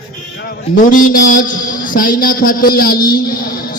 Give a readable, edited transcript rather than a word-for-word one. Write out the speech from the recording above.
Nurinaz, Saina Khatun Ali.